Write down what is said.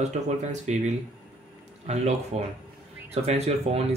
First of all friends, we will unlock phone. So friends, your phone is